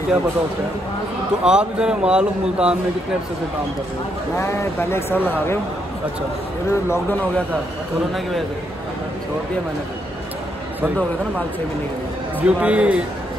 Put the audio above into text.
क्या पता होता है। तो आप इधर माल ऑफ मुल्तान में कितने अरसे से काम कर रहे हो? मैं पहले एक साल लगा गया हूँ। अच्छा। फिर लॉकडाउन हो गया था कोरोना की वजह से, छोड़ दिया मैंने, बंद हो गया था ना माल 6 महीने के लिए। ड्यूटी।